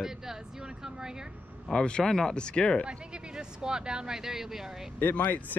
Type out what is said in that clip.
It does. Do you want to come right here? I was trying not to scare it. I think if you just squat down right there, you'll be all right. It might.